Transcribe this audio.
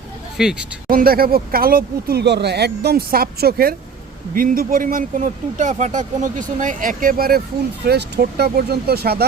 Fixed. এখন দেখাবো কালো পুতুল গররা, একদম সাপ চোখের, বিন্দু পরিমাণ কোনো টুটা ফাটা কোনো কিছু নাই, একেবারে ফুল ফ্রেশ, ঠোঁটটা পর্যন্ত সাদা।